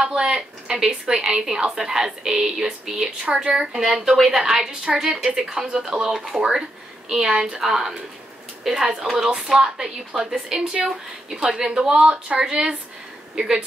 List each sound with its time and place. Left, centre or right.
0.0 s a woman's voice: right
4.2 s a woman's voice: centre
9.2 s a woman's voice: centre
11.9 s speech: right